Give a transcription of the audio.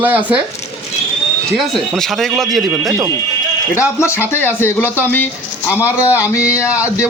আছে, ঠিক আছে? মানে সাথে এগুলো দিয়ে দিবেন, তাই তো? জি। এটা আপনার সাথেই আছে। এগুলো তো আমি দেব।